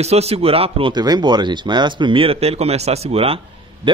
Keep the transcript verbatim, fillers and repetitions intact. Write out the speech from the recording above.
Começou a segurar, pronto, ele vai embora, gente. Mas as primeiras, até ele começar a segurar,